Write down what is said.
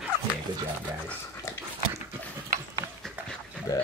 Yeah, good job, guys.